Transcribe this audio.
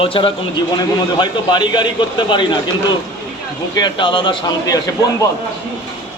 ছাড়া কোনো জীবনে কোনো হয়তো বাড়ি গাড়ি করতে পারি না, কিন্তু বুকে একটা আলাদা শান্তি আসে। বোন বল।